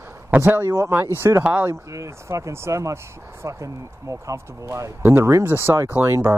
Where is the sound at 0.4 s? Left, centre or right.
Right.